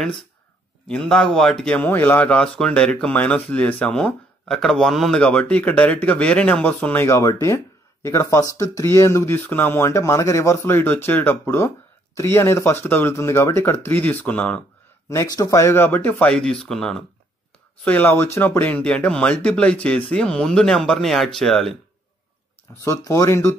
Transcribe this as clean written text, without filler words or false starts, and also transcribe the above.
Friends, ఇందాక వాటికేమో ఇలా రాసుకొని డైరెక్ట్గా మైనస్లు చేసాము. అక్కడ 1 ఉంది కాబట్టి ఇక్కడ డైరెక్ట్గా వేరే నెంబర్స్ ఉన్నాయి కాబట్టి ఇక్కడ ఫస్ట్ 3 ఎందుకు తీసుకున్నాము అంటే మనకి రివర్స్లో ఇటు వచ్చేటప్పుడు 3 అనేది ఫస్ట్ తగులుతుంది కాబట్టి ఇక్కడ 3 తీసుకున్నాను. నెక్స్ట్ 5 కాబట్టి 5 తీసుకున్నాను. సో ఇలా వచ్చినప్పుడు ఏంటి అంటే మల్టిప్లై చేసి ముందు నెంబర్ని యాడ్ చేయాలి. So 4 into